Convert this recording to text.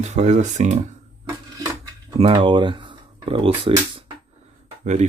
Faz assim, ó, na hora, para vocês verificarem.